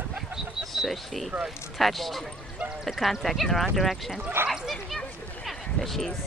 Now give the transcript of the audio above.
So she touched the contact in the wrong direction. So she's